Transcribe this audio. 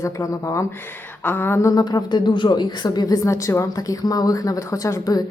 Zaplanowałam, a no naprawdę dużo ich sobie wyznaczyłam, takich małych, nawet chociażby.